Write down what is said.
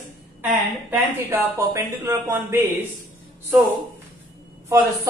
and tan theta perpendicular upon base. So for the